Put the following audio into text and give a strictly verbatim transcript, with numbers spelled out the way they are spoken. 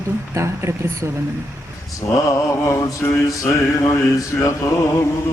Та репресованими. Слава Отцю і Сину, і Святому.